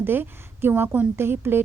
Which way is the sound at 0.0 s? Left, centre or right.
Right.